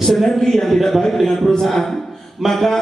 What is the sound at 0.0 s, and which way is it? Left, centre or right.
A man's voice, centre.